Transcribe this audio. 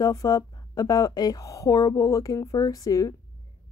Up about a horrible-looking fursuit.